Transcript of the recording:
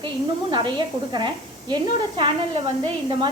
இன்னமும் நிறைய கொடுக்குறேன். என்னோடய சேனலில் வந்து இந்த மாதிரி.